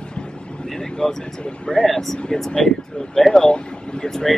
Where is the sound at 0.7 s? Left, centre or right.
Centre.